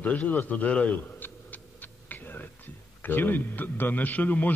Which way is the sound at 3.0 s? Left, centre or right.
Left.